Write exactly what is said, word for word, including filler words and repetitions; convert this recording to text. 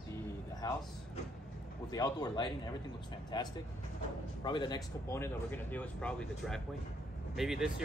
The, the house with the outdoor lighting, everything looks fantastic. Probably the next component that we're gonna do is probably the driveway. Maybe this year.